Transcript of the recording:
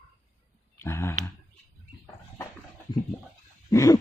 Nah.